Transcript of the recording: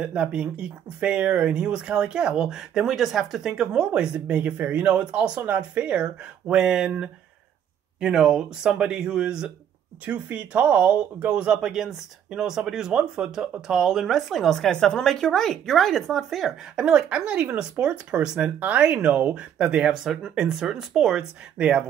Not being fair. And he was kind of like, yeah, well, then we just have to think of more ways to make it fair. You know, it's also not fair when, you know, somebody who is 2 feet tall goes up against, you know, somebody who's 1 foot tall in wrestling, all this kind of stuff. And I'm like, you're right. You're right. It's not fair. I mean, like, I'm not even a sports person, and I know that they have in certain sports, they have